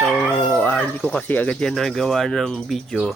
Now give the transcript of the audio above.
So, hindi ko kasi agad yan nagawa ng video.